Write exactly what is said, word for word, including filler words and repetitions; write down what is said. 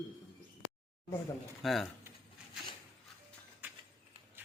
হ্যাঁ।